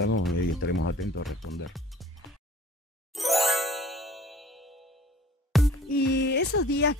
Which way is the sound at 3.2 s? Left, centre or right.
Centre.